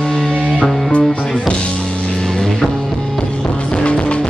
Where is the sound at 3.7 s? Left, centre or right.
Left.